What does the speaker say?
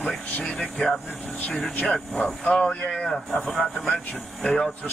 Make cedar cabinets and cedar chest plum. Oh yeah, I forgot to mention, they also